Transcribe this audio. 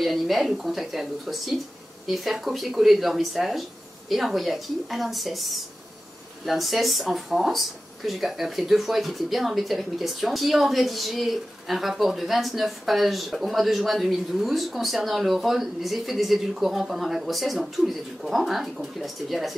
Un email ou contacter un autre site et faire copier-coller de leur message et l'envoyer à qui? À l'ANSES. L'ANSES en France, que j'ai appelé deux fois et qui était bien embêté avec mes questions, qui ont rédigé un rapport de 29 pages au mois de juin 2012 concernant le rôle, les effets des édulcorants pendant la grossesse, donc tous les édulcorants, hein, y compris la stevia, la